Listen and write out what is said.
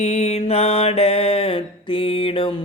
നടത്തിടും.